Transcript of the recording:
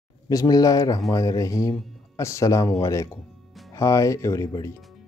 Bismillahirrahmanirrahim. Assalamu alaikum. Hi everybody.